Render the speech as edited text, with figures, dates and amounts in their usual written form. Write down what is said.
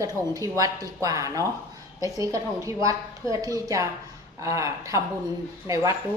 ระทงที่วัดดีกว่าเนาะไปซื้อกระทงที่วัดเพื่อที่จะ ทำบุญในวัดด้